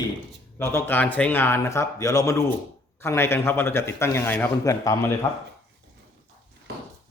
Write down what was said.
เราต้องการใช้งานนะครับ เดี๋ยวเรามาดูข้างในกันครับว่าเราจะติดตั้งยังไงนะครับเพื่อนๆตามมาเลยครับ